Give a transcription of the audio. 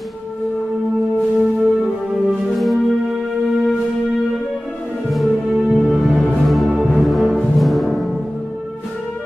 (no speech)